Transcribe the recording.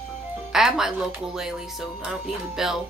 I have my Loculele, so I don't need the bell.